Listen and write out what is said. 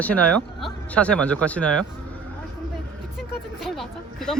하시나요? 어? 샷에 만족하시나요? 아, 근데 피칭까지는 잘 맞아. 그다음.